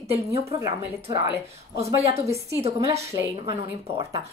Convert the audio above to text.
Del mio programma elettorale. Ho sbagliato vestito come la Schlein, ma non importa.